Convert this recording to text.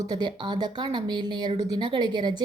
ಆದ ಕಾರಣ ಮೇಲಿನ 2 ದಿನಗಳಿಗೆ ರಜೆ.